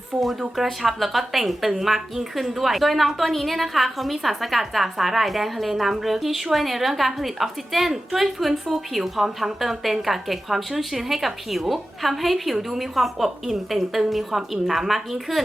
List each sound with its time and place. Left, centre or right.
0.2 s a woman's voice: centre